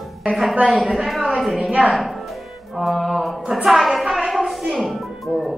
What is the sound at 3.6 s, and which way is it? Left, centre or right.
Speech, centre.